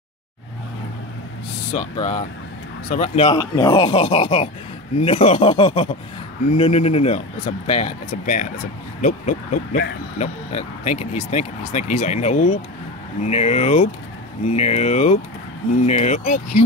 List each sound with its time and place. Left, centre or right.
1.7 s speech: centre